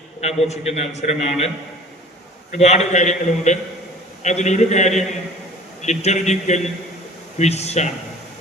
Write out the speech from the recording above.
ആഘോഷിക്കുന്ന അവസരമാണ്. ഒരുപാട് കാര്യങ്ങളുണ്ട്. അതിലൊരു കാര്യം ലിറ്റർജിക്കൽ ക്വിസാണ്.